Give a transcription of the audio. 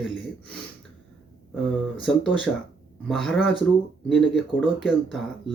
ಸಂತೋಷ, ಮಹಾರಾಜರು ನಿನಗೆ ಕೊಡೋಕೆ ಅಂತ.